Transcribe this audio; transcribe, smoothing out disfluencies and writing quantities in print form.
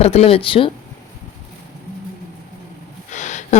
പാത്രത്തിൽ വെച്ചു.